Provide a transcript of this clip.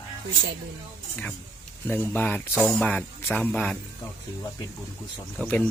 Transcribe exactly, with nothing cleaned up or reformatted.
ผู้ใจบุญ ครับหนึ่งบาทสองบาทสามบาท ก็ถือว่าเป็นบุญกุศล ก็เป็น